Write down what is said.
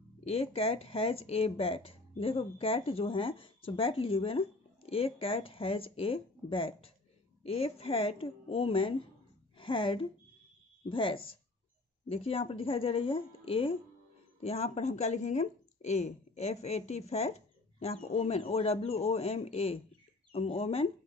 A cat has a bat. देखो cat जो है जो बैट लिए हुए है ना, a cat has a bat. A fat woman had भैंस। देखिए यहाँ पर दिखाई दे रही है ए, तो यहाँ पर हम क्या लिखेंगे? A, FAT fat, यहाँ पर woman OWOMA woman।